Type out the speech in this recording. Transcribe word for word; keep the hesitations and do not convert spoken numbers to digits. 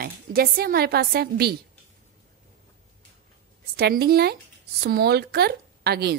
जैसे हमारे पास है B, standing line, small curve, again.